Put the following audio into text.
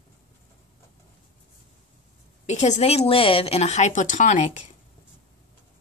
Because they live in a hypotonic